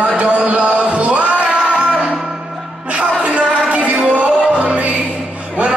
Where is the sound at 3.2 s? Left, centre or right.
Right.